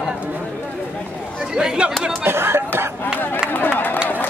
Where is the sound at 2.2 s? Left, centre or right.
Right.